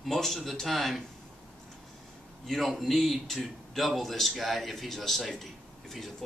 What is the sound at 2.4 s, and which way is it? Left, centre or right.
A man's voice, centre.